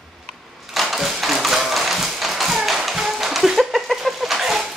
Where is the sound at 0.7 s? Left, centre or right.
Centre.